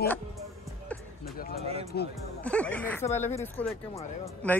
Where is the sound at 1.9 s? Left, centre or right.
Left.